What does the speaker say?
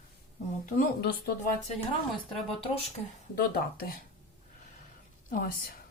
От, ну, до 120 грам ось треба трошки додати. Ось.